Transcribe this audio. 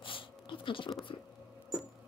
Thank you for.